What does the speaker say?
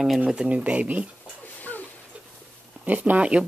In with the new baby. If not, you'll